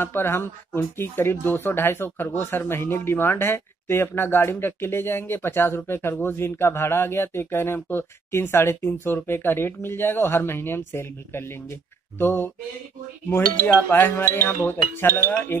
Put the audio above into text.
पर हम उनकी करीब 200-250 खरगोश हर महीने की डिमांड है, तो ये अपना गाड़ी में रख के ले जाएंगे। 50 रुपये खरगोश भी इनका भाड़ा आ गया, तो ये कहने हमको 300-350 रुपये का रेट मिल जाएगा और हर महीने हम सेल भी कर लेंगे। तो मोहित जी आप आए हमारे यहाँ, बहुत अच्छा लगा। एक।